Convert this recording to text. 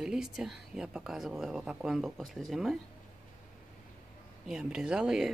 Листья. Я показывала его, какой он был после зимы. И обрезала я.